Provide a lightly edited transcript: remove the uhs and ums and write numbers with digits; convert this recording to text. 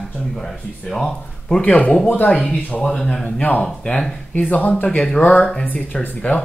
장점인 걸 알 수 있어요. 볼게요. 뭐보다 일이 적어졌냐면요. Than his hunter-gatherer ancestors니까요.